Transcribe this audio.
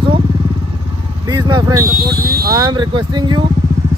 So please my friend, I am requesting you.